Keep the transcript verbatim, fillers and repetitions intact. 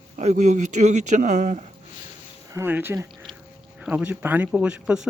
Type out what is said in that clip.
아이고, 여기, 여기 있잖아. 어, 엘진이 아버지 많이 보고 싶었어.